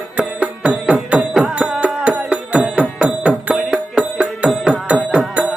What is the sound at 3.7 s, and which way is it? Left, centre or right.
Music, centre.